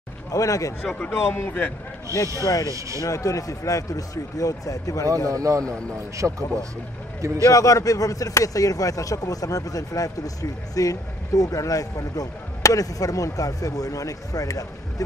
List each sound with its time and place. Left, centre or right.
0.3 s speech: left
1.1 s speech: left
2.6 s speech: right
3.0 s speech: left
5.0 s speech: right
6.2 s speech: right
7.2 s speech: right
7.4 s speech: left